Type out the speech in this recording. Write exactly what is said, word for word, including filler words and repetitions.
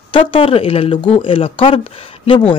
تضطر إلى اللجوء إلى قرض لمواجهة.